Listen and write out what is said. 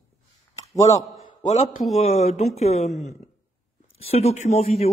Voilà pour ce document vidéo.